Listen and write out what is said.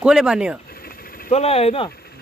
कसले भन्यो? तँलाई होइन।